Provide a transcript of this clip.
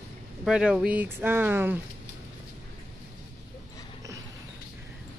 Brother Weeks.